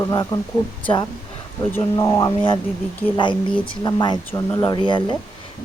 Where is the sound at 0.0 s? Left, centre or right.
Centre.